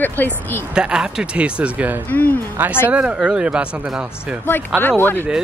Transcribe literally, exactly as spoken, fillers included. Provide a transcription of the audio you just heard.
Place to eat. The aftertaste is good. Mm, I like, said that earlier about something else too. Like, I don't know what it